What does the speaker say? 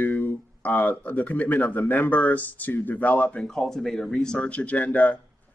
The commitment of the members to develop and cultivate a research agenda.